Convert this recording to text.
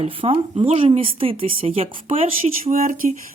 Альфа може міститися як в першій чверті,